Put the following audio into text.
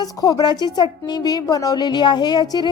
खोबऱ्याची चटणी बी बनवलेली आहे. याची.